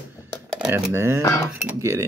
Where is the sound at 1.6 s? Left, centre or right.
Centre.